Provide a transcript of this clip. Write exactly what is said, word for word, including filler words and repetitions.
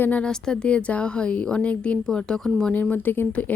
চেনা রাস্তা দিয়ে যাওয়া হয় অনেক দিন পর, তখন মনের মধ্যে কিন্তু।